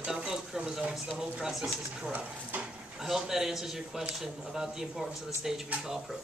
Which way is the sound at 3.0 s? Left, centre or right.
Centre.